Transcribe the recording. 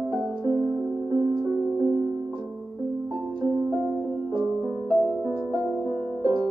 (no speech)